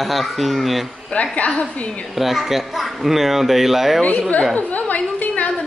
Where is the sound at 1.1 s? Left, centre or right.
Left.